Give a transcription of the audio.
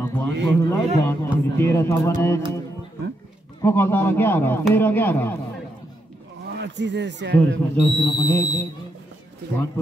भुवनपोखरीलाई। भुवनपोखरी 13 छ भने कोकलधारा 11, 13-11। Jersey number 1।